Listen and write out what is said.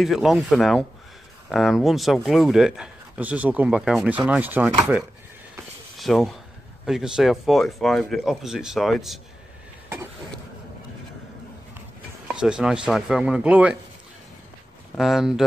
Leave it long for now, and once I've glued it, because this will come back out and it's a nice tight fit. So as you can see, I've 45'd it opposite sides, so it's a nice tight fit. I'm going to glue it and